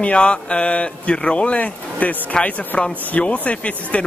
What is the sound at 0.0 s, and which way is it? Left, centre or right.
Speech, left.